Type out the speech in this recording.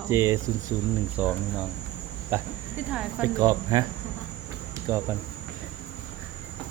J0012 น้อง ไป ที่ถ่าย ไปกรอกฮะ ไปกรอกกัน